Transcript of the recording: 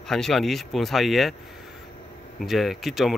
1시간 20분 사이에 이제 기점으로.